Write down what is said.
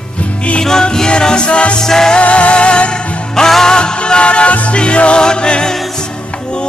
Y no quieras hacer aclaraciones.